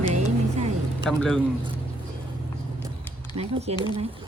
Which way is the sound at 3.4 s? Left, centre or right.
Centre.